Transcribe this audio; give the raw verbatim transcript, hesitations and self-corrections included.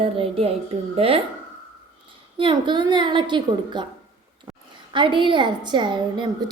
Ready ആയിട്ടുണ്ട്. ഇനി നമുക്കൊന്ന് ഇളക്കി കൊടുക്കാം. അടിയിൽ ഇറച്ചി ആയതുകൊണ്ട് നമുക്ക്.